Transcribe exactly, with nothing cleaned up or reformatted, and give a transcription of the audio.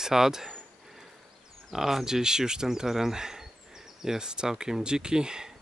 Sad, a dziś już ten teren jest całkiem dziki.